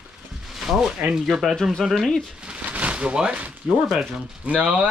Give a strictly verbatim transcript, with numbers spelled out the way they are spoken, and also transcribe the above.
Oh, and your bedroom's underneath. Your what? Your bedroom. No,